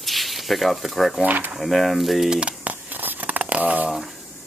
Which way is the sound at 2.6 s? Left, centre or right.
Right.